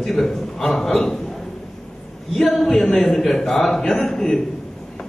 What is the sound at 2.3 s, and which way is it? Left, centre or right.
A man's voice, centre.